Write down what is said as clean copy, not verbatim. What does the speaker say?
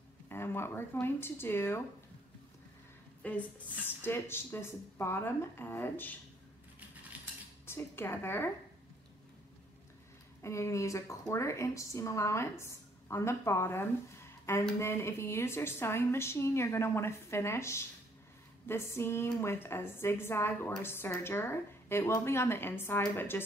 And what we're going to do is stitch this bottom edge together. And you're gonna use a 1/4 inch seam allowance on the bottom. And then if you use your sewing machine, you're gonna wanna finish the seam with a zigzag or a serger. It will be on the inside, but just